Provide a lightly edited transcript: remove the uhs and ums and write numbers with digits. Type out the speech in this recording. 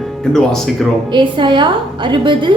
என்று வாசிக்கிறோம். ஏசாயா 60.